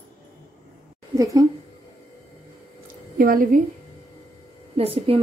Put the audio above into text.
देखें, ये वाली भी रेसिपी।